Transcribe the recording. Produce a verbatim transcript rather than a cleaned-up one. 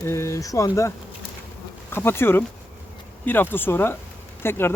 E, şu anda kapatıyorum. Bir hafta sonra tekrar.